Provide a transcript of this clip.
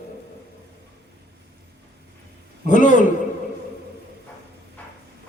म्हणून.